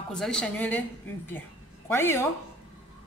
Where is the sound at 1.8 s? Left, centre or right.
Centre.